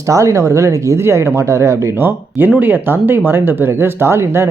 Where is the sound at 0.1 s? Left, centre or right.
Right.